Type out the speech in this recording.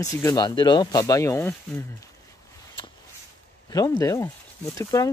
음식을 만들어 봐봐요. 그럼 돼요. 뭐 특별한.